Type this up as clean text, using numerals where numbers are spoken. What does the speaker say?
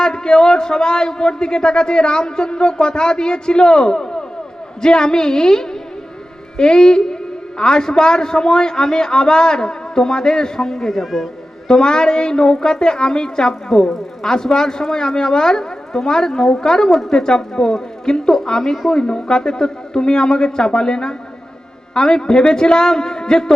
কেওট সবাই উপর দিকে তাকাচ্ছে। রামচন্দ্র কথা দিয়েছিল যে আমি এই আসবার সময় আমি আবার তোমাদের সঙ্গে যাব, তোমার এই নৌকাতে আমি চাপবো, আসবার সময় আমি আবার তোমার নৌকার মধ্যে চাপবো। কিন্তু আমি কই, নৌকাতে তো তুমি আমাকে চাপালে না। আমি ভেবেছিলাম যে।